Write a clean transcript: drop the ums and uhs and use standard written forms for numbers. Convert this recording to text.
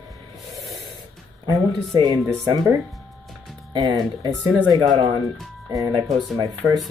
I want to say in December, and as soon as I got on and I posted my first